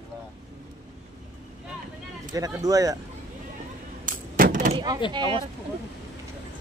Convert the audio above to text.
Anak kedua ya? Dari off air.